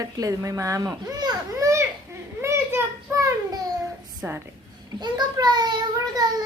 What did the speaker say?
లేదు me ma'am. మీరు చెప్పండి. సరే. ఇంకా ఎవరు?